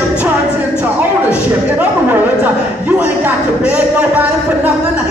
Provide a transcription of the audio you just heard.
Turns into ownership. In other words, you ain't got to beg nobody for nothing.